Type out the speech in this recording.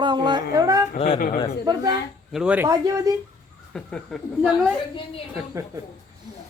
നമ്മളെ എവിടെ? ഇവിടുത്തെ ഇങ്ങോട്ട് പോരെ. ഭാഗ്യവതി ഞങ്ങള്.